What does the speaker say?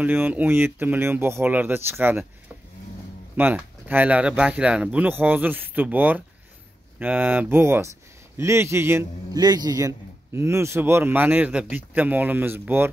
Million, 17 million baholarda chiqadi. Mana taylari, baklarini. Buni hozir suti bor, bo'g'oz. Lekin nusi bor, mana yerda bitta molimiz bor.